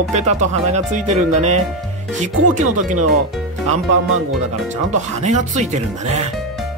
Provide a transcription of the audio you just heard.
っぺたと鼻がついてるんだね。飛行機の時のアンパンマン号だからちゃんと羽がついてるんだね。